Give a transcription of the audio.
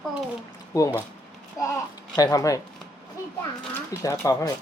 ปู พ่วงบ่ แต่ ใครทำให้ พี่จ๋า พี่จ๋าเป่าให้